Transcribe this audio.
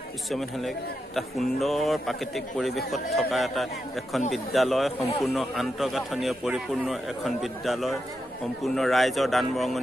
উচ্চ মাধ্যমিক এটা সুন্দৰ প্ৰাকৃতিক পৰিৱেশত থকা এখন বিদ্যালয়, সম্পূৰ্ণ আন্তঃগাঁথনিৰে পৰিপূৰ্ণ এখন বিদ্যালয়, সম্পূৰ্ণ ৰাইজৰ দান বৰঙণি।